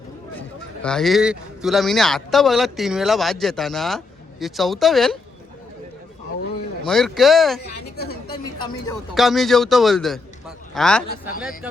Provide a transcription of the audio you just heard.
भाई, तुला मी आत्ता बघला तीन वेळा भात जेताना, हे चौथा वेल. मयूर के कमी जेवतो बोलत हा.